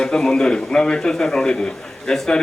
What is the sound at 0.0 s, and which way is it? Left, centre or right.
Speech, centre.